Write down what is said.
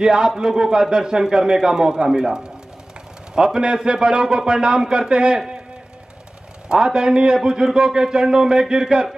कि आप लोगों का दर्शन करने का मौका मिला। अपने से बड़ों को प्रणाम करते हैं, आदरणीय बुजुर्गों के चरणों में गिरकर।